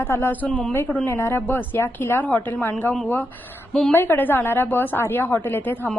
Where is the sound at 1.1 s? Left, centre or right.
Left.